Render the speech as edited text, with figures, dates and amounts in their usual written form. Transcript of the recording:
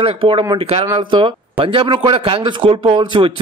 లేకపోవడం వంటి కారణాలతో పంజాబ్ను కూడా కాంగ్రెస్ కోల్పోవాల్సి వచ్చింది.